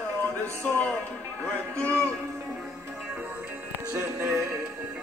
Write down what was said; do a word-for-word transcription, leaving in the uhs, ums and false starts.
De son retour, je n'ai.